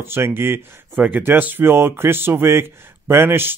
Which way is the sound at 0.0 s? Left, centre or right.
Right.